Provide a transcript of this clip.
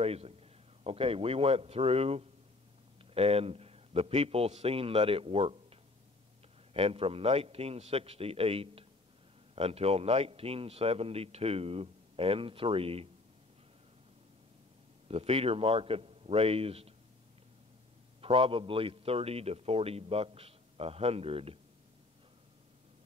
Raising. Okay, we went through and the people seen that it worked. And from 1968 until 1972 and 3, the feeder market raised probably 30 to 40 bucks a hundred.